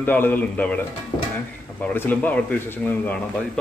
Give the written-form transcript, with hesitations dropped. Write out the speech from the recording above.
ആളുകളുണ്ട് അവിടെ. അപ്പോൾ അവിടെ ചെല്ലുമ്പോൾ അവിടുത്തെ വിശേഷങ്ങൾ നിങ്ങൾക്ക് കാണാം. ഇപ്പം.